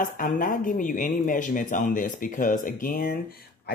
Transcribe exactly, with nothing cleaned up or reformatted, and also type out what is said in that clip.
I'm not giving you any measurements on this because, again, I